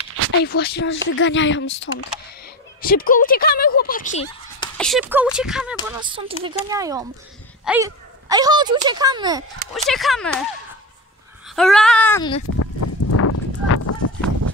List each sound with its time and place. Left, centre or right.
0.4 s speech: left
4.6 s speech: centre
5.9 s speech: centre
9.8 s female singing: centre
11.4 s female singing: centre
12.5 s a sound: left